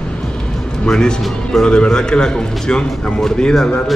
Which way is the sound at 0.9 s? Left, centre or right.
Centre.